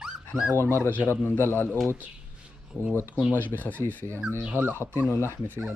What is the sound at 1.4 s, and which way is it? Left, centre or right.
Speech, left.